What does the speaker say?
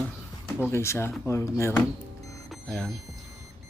Okay siya or meron. Ayan.